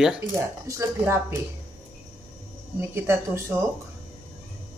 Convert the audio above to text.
Ya? Iya, terus lebih rapi. Ini kita tusuk.